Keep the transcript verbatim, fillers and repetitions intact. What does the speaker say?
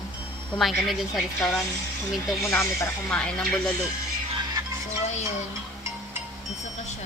Kumain kami dun sa restaurant. Huminto muna kami para kumain ng bulalo. So, ayun. Gusto ko siya.